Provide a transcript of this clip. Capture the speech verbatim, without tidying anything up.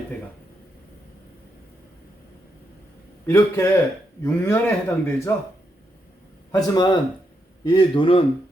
나이대가. 이렇게 육 년에 해당되죠. 하지만 이 눈은